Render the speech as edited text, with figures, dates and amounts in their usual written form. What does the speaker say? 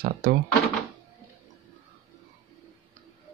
Satu.